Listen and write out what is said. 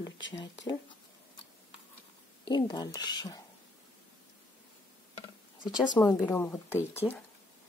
Включатель. И дальше. Сейчас мы уберем вот эти.